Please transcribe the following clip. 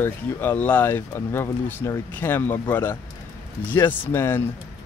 You are live on Revolutionary Cam, my brother. Yes, man.